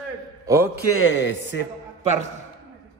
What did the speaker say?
Ok, c'est parti.